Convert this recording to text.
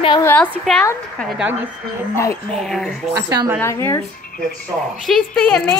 Know who else you found? Found a doggy. Nightmare. I found my nightmares. She's being mean.